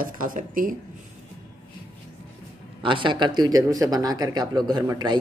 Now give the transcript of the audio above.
खा सकती हैं। आशा करती हूँ ज़रूर से बना करके आप लोग घर में ट्राई।